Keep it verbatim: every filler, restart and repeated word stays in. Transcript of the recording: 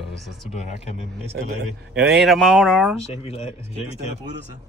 Was hast du da hergekommen mit dem Nesca-Leibe? You need a motor. Chevy Chevy Deine Brüder sein.